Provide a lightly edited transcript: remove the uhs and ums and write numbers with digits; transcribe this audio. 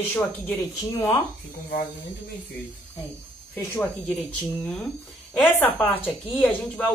Fechou aqui direitinho, ó. Fica um vaso muito bem feito. É. Fechou aqui direitinho. Essa parte aqui, a gente vai